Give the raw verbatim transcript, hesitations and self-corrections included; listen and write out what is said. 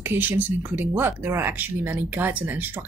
Occasions including work, there are actually many guides and instructions.